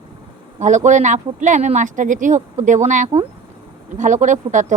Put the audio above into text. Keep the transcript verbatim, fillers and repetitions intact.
ভালো করে না ফুটলে আমি মাছটা যেটি হোক দেবো না এখন, ভালো করে ফুটাতে।